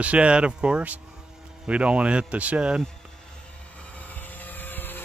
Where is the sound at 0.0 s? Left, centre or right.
Right.